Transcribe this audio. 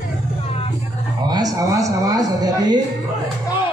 Awas, awas, awas, hati-hati.